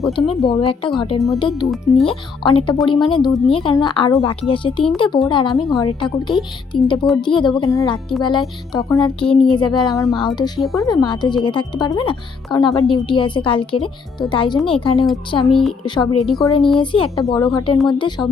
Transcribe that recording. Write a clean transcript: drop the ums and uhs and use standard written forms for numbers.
প্রথমে বড় একটা ঘটের মধ্যে দুধ নিয়ে, অনেকটা পরিমাণে দুধ নিয়ে, কেননা আরও বাকি আছে 3টে প্রহর, আর আমি ঘরের ঠাকুরকেই 3টে প্রহর দিয়ে দেবো, কেননা রাত্রিবেলায় তখন আর কে নিয়ে যাবে, আর আমার মাও তো শুয়ে পড়বে, মা তো জেগে থাকতে পারবে না, কারণ আবার ডিউটি আছে কালকেরে। তো তাই জন্য এখানে হচ্ছে আমি সব রেডি করে নিয়েছি একটা বড় ঘটের মধ্যে সব।